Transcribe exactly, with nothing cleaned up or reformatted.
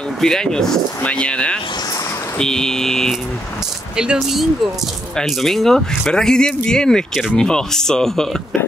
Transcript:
Cumplir años mañana y... El domingo. Ah, el domingo, ¿verdad que hoy día es viernes? ¡Qué hermoso!